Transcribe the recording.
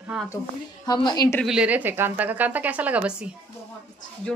हाँ तो हम इंटरव्यू ले रहे थे कांता का। कांता कैसा लगा बस्सी? बहुत अच्छा।